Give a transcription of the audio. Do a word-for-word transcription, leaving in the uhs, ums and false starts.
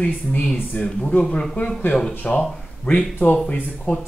His knees, 무릎을 꿇고요, 그쵸? Ripped off his coat.